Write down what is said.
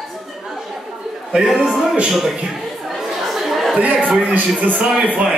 Та я не знаю, що таке. Та як файніші, це самі файні.